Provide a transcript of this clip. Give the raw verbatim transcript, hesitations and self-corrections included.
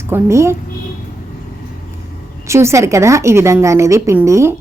చూసారు కదా, ఈ విధంగా అనేది పిండి.